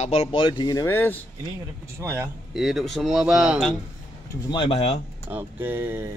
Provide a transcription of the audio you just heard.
Pol-pol dingin wis. Ini hidup semua ya. Hidup semua, Bang. Hidup semua ya, Mbah ya. Oke.